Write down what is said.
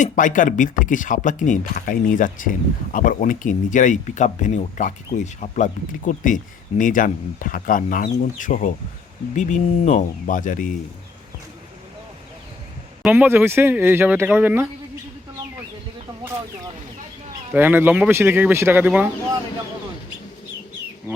পাইকার বিল থেকে শাপলা কিনে ঢাকায় নিয়ে যাচ্ছেন, আবার অনেকে নিজেরাই পিকআপ ভ্যানে ও ট্রাকে করে শাপলা বিক্রি করতে নিয়ে যান ঢাকা, নারায়ণগঞ্জ সহ বিভিন্ন বাজারে। লম্বা যে হয়েছে এই হিসাবে টাকা পাবেন না? তো এখানে লম্বা বেশি দেখে বেশি টাকা দিব না।